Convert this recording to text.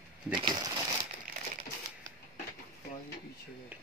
देखिए।